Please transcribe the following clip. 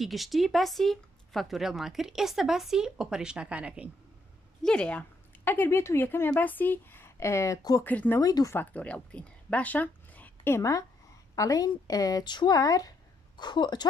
گشتی باسی factorial مان کرد، ئێستا باسی operation ەکانەکەین. لێرەیە ئەگەر بێت و یەکەمیان باسی کۆکردنەوەی دوو factorial بکەین. باشە، ئێمە ئەڵێن چوار.